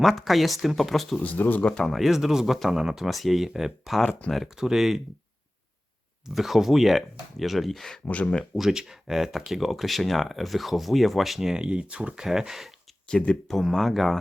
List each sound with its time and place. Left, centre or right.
0.0 s speech: centre
1.2 s speech: left
1.8 s speech: centre
6.2 s speech: centre
8.0 s speech: left
8.7 s speech: centre
11.5 s speech: right
12.1 s speech: centre
13.1 s speech: left
13.5 s speech: centre